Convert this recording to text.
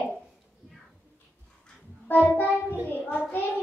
ಬರ್ತಾ ಇದ್ದೀವಿ. ಒಂದೇ.